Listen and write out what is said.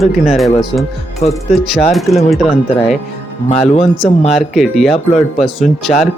किनाऱ्यापासून फक्त 4 किलोमीटर अंतर आहे. मालवणचं मार्केट या प्लॉटपासून 4.